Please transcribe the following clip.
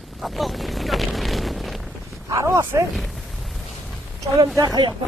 আর তখন দুইটা আরো আছে, চলেন দেখাই আপনার।